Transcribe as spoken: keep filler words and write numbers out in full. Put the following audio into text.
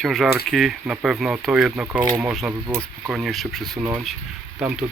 Ciężarki, na pewno to jedno koło można by było spokojnie jeszcze przysunąć. Tamto.